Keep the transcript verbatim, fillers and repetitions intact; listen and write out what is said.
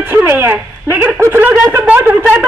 अच्छी नहीं है, लेकिन कुछ लोग ऐसे बहुत ऊंचाई।